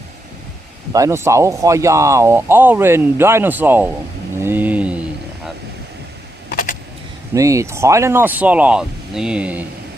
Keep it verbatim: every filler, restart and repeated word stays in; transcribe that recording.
ไดโนเสาร์คอยาว Orange Dinosaur นี่ครับ นี่ไทแรนโนซอรัสนี่